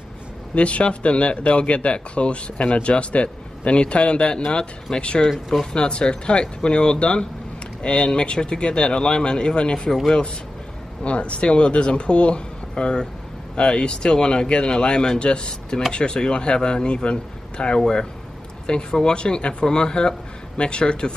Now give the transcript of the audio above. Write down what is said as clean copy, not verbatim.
This shaft, and they'll get that close and adjust it. Then you tighten that nut, make sure both nuts are tight when you're all done, and make sure to get that alignment even if your wheels, steering wheel doesn't pull, or you still want to get an alignment just to make sure so you don't have an uneven tire wear. Thank you for watching, and for more help, make sure to